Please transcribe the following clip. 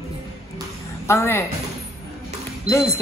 あのね、レンスケ。